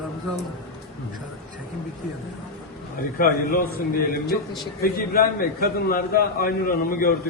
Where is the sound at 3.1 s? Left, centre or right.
Left.